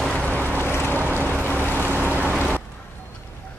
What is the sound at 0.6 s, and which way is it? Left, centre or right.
Vehicle, left.